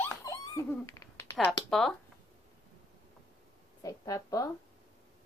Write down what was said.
Purple. Say purple.